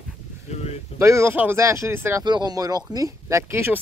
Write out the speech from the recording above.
Jövő héten. De jövő vasárnap az első részt fel fogom majd rakni. Legkésőbb.